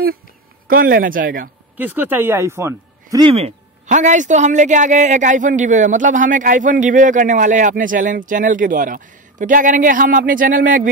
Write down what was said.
कौन लेना चाहेगा? किसको चाहिए आईफोन फ्री में? हाँ गाइस, तो हम लेके आ गए एक iPhone give away, मतलब हम एक iPhone give away करने वाले हैं अपने चैनल के द्वारा। तो क्या करेंगे, हम अपने चैनल में एक